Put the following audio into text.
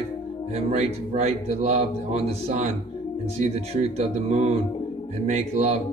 And write the love on the sun, and see the truth of the moon, and make love.